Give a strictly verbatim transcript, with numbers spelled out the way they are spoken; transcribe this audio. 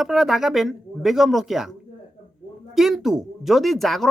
আপনারা দাগাবেন বেগম রোকেয়া। কিন্তু যদি জাগরণ।